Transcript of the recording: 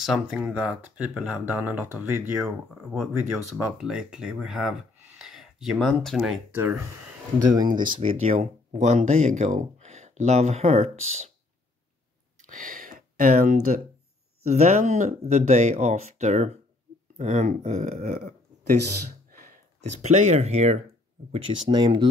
Something that people have done a lot of videos about lately. We have Gemantrinator doing this video one day ago, Love Hurts. And then the day after, this player here, which is named